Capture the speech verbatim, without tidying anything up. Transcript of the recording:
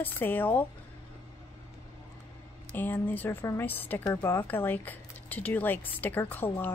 Sale. And these are for my sticker book. I like to do like sticker collage.